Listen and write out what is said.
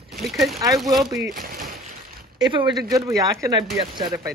Because I will be, if it was a good reaction, I'd be upset if I